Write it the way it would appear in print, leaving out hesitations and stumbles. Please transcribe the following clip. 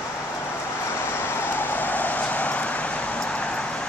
(no speech)